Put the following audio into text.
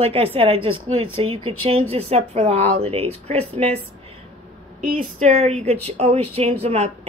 Like I said, I just glued, so you could change this up for the holidays. Christmas, Easter, you could always change them up.